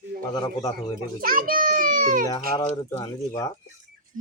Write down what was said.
Bazarot goda togede buccho. Pille hara to ani diba.